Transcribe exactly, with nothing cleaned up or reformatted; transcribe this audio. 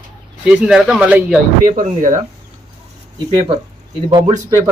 చేసిన తర్వాత మళ్ళీ ఈ ఈ పేపర్ ఉంది కదా, ఈ పేపర్, ఇది బబుల్స్ పేపర్.